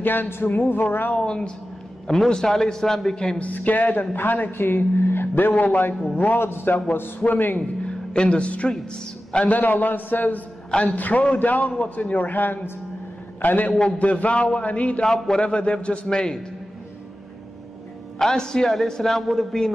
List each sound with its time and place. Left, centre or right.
0.0 s speech: left
1.1 s a man's voice: centre
3.3 s speech: left
7.8 s music: left
9.3 s a man's voice: left
9.6 s speech: left
10.7 s a man's voice: centre
11.0 s a man's voice: left
15.0 s a man's voice: centre
15.3 s a man's voice: left
18.2 s a man's voice: centre